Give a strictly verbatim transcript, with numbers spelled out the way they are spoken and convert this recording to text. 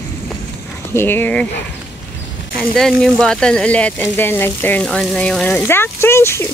Here. And then yung button ulit and then nag-turn on na yung ano. Zach, change!